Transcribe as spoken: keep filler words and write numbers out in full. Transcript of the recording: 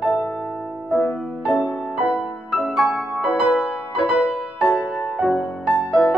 (no speech)